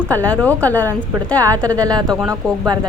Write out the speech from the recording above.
ಕಲರೋ colour ಅನ್ಸ್ಬಿಡುತ್ತೆ. ಆ ಥರದ್ದೆಲ್ಲ ತೊಗೊಳಕ್ಕೆ ಹೋಗ್ಬಾರ್ದು.